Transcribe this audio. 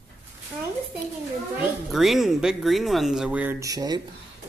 I was thinking the break. Big green one's a weird shape.